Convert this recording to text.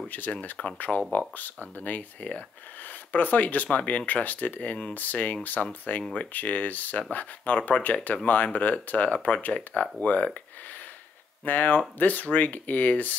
Which is in this control box underneath here. But I thought you just might be interested in seeing something which is not a project of mine, but a project at work. Now, this rig is